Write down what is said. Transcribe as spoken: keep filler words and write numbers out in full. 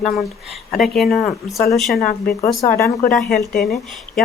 ಉಂಟು, ಅದಕ್ಕೇನು ಸೊಲ್ಯೂಷನ್ ಆಗಬೇಕು, ಸೊ ಅದನ್ನು ಕೂಡ ಹೇಳ್ತೇನೆ.